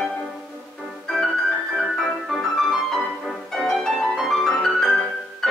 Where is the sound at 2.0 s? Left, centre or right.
Centre.